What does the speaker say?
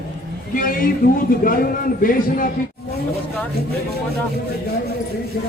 કે એ દૂધ ગાયોના અને ભેંસના. નમસ્કાર, જય ગૌ માતા.